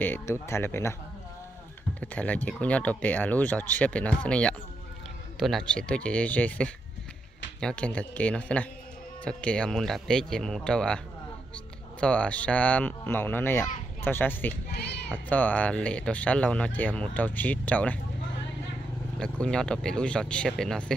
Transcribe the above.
Pem Tub Thaiv lawv pem no. Tub Thaiv lawv ces kuj nyob rau pem lub zos tshiab pem no xwb ne yom. Tuaj nram tsev tuaj ces ze ze xwb. Nyob kiag ntawm kev no xwb na. Txoj kev mus nram peb ces mus rau txoj sab maum no ne yom, txoj sab xis, ho txoj lem rau sab laug no ces mus rau tsib raum na. Lawv kuj nyob rau pem lub zos tshiab pem no xwb.